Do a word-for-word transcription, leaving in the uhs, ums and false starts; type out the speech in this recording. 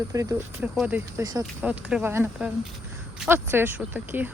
Прийду, приходить хтось, от- відкриває, напевно. Оце що таке?